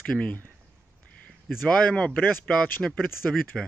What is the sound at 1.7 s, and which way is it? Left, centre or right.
A man's voice, centre.